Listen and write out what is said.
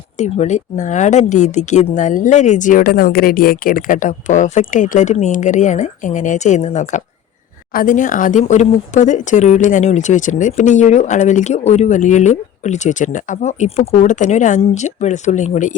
അടിപൊളി നാടൻ രീതിക്ക് നല്ല രുചിയോടെ നമുക്ക് റെഡിയാക്കി എടുക്കാം കേട്ടോ. പെർഫെക്റ്റ് ആയിട്ടുള്ളൊരു മീൻകറിയാണ്. എങ്ങനെയാണ് ചെയ്യുന്നത് നോക്കാം. അതിന് ആദ്യം ഒരു 30 ചെറുള്ളി ഞാൻ ഒളിച്ച് വെച്ചിട്ടുണ്ട്. പിന്നെ ഈ ഒരു അളവിലേക്ക് ഒരു വലിയുള്ളിയും ഒളിച്ച് വെച്ചിട്ടുണ്ട്. അപ്പോൾ ഇപ്പോൾ കൂടെ തന്നെ ഒരു 5 വെളുത്തുള്ളിയും കൂടി.